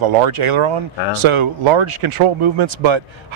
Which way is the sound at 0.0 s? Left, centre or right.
Right.